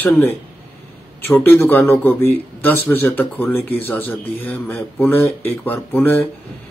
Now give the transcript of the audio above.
ने छोटी दुकानों को भी 10 बजे तक खोलने की इजाजत दी है। मैं एक बार पुनः।